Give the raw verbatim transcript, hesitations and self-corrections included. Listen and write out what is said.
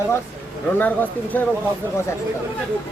গজ, রন্নার গজ তিনশো এবং ফলসের গজ একশো টাকা।